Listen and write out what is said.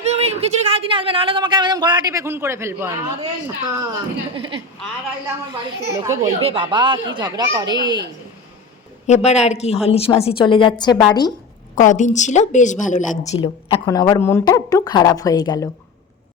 তুমি খিচুড়ি খাওয়ার দিন আসবে, নাহলে তোমাকে আমি একদম গলা টেপে খুন করে ফেলবো আমি। লোকে বলবে বাবা কি ঝগড়া করে। এবার আর কি, হলিশ মাসি চলে যাচ্ছে বাড়ি। কদিন ছিল বেশ ভালো লাগছিল, এখন আবার মনটা একটু খারাপ হয়ে গেল।